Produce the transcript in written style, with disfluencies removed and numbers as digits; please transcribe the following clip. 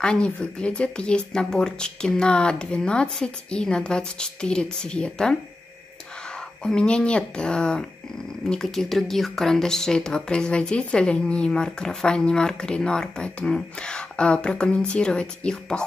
Они выглядят. Есть наборчики на 12 и на 24 цвета. У меня нет никаких других карандашей этого производителя, ни Марка Рафайн, ни Марка Ренуар, поэтому прокомментировать их.